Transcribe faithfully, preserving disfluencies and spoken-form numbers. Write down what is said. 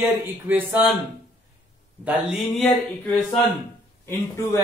Equation, the linear equation in two.